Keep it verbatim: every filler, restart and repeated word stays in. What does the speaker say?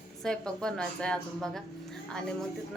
स्वयंपाक बनवायचा आहे अजून बघा. आणि मग तिथनं.